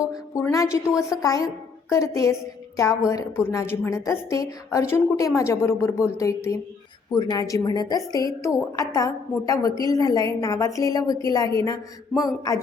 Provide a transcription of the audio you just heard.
पूर्णाजी, तू असं काय करतेस? त्यावर पूर्णाजी म्हणत असते, अर्जुन कुठे माझ्याबरोबर बोलतोय ते? पूर्णाजी म्हणत असते, तो आता मोठा वकील झालाय, नावाजलेला वकील आहे ना, मग.